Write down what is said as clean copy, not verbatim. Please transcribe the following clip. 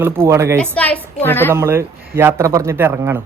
ഞങ്ങൾ പോവാണ് ഗൈസ്. ഇപ്പൊ നമ്മള് യാത്ര പറഞ്ഞിട്ട് ഇറങ്ങാണ്.